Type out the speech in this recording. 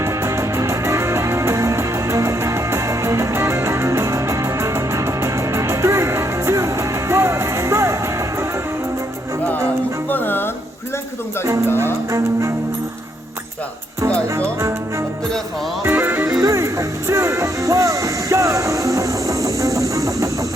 3, 2, 1, break! 자, 6번은 플랭크 동작입니다. 자, 이거 알죠? 엎드려서 3, 2, 1, go!